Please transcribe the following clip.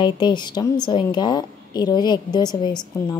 అయితే ఇష్టం. సో ఇంకా ఈరోజు ఎగ్ దోశ వేసుకున్నాము.